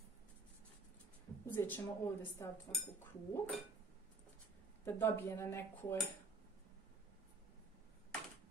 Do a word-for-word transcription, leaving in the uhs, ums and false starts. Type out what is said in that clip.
Uzet ćemo ovdje staviti ovako krug, da dobije na nekoj.